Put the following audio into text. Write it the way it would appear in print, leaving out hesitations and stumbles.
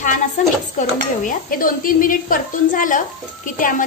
छान असं मिक्स करून घेऊया. हे 2-3 मिनिट परतून झालं की त्यामध्ये.